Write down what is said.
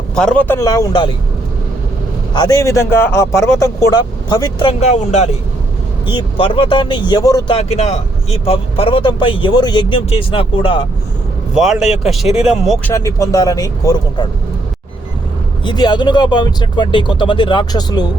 పర్వతంలా ఉండాలి. అదేవిధంగా ఆ పర్వతం కూడా పవిత్రంగా ఉండాలి. ఈ పర్వతాన్ని ఎవరు తాకినా, ఈ పర్వతంపై ఎవరు యజ్ఞం చేసినా కూడా వాళ్ళ యొక్క శరీరం మోక్షాన్ని పొందాలని కోరుకుంటాడు. ఇది అదునుగా భావించినటువంటి కొంతమంది రాక్షసులు.